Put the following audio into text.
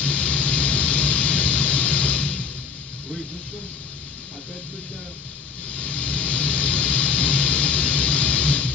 Выключил. Опять включаю.